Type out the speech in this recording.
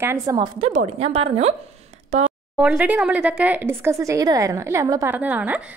Mechanism of the body ഞാൻ പറഞ്ഞു. അപ്പോൾ ഓൾറെഡി നമ്മൾ ഇതൊക്കെ ഡിസ്കസ് ചെയ്തതായിരുന്നു അല്ലേ? നമ്മൾ പറഞ്ഞതാണ്.